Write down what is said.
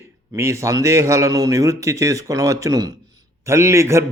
మీ సందేహాలను నివృత్తి చేసుకొనవచ్చును. తల్లి గర్భ.